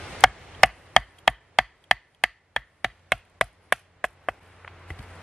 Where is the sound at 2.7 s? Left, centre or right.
Centre.